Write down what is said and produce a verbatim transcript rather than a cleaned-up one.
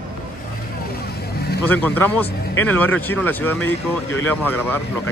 Nos encontramos en el barrio chino en la Ciudad de México y hoy le vamos a grabar lo que